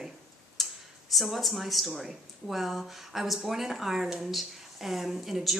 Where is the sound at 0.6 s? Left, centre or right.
Centre.